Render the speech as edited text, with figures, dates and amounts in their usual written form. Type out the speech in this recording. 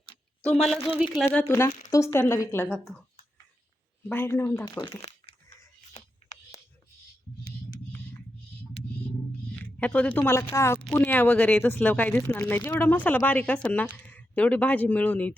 तुम्हाला जो विकला जातो ना तोच त्यांना विकला जातो. बाहेर नेऊन दाखवते. ह्यातमध्ये तुम्हाला का कुण्या वगैरे तसलं काही दिसणार नाही. जेवढा मसाला बारीक असेल ना तेवढी भाजी मिळून येते.